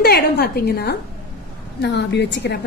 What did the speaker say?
இந்த இடம் பார்த்தீங்கன்னா நான் அப்படி வச்சுக்கிறேன்.